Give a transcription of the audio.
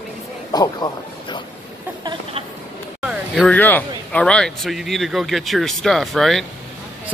Oh, God. Here we go. All right, so you need to go get your stuff, right?